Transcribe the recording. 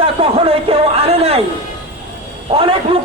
কখনোই কেউ আনে নাই। অনেক।